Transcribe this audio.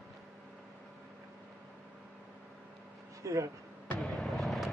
Yeah.